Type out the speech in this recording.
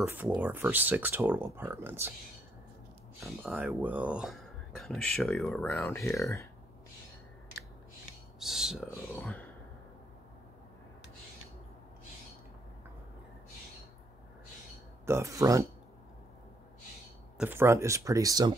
Floor for 6 total apartments. I will kind of show you around here. So the front is pretty simple.